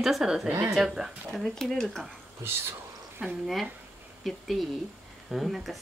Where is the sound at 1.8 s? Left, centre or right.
Centre.